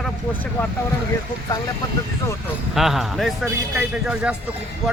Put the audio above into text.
पोषक वातावरण हे खूप चांगल्या पद्धतीचं होतं. हा हा नैसर्गिक काही त्याच्यावर जास्त खूप.